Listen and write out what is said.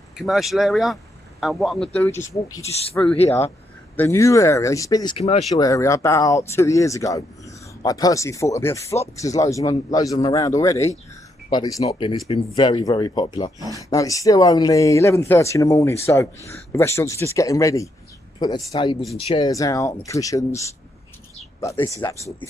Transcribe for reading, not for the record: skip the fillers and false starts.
Commercial area, and what I'm going to do is just walk you just through here, the new area. They just built this commercial area about 2 years ago. I personally thought it'd be a flop because there's loads of them around already, but it's not been. It's been very, very popular. Now it's still only 11:30 in the morning, so the restaurants are just getting ready. Put their tables and chairs out and the cushions. But this is absolutely